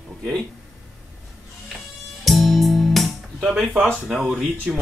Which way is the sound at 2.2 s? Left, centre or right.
Centre.